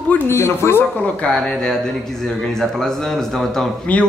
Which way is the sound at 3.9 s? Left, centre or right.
Centre.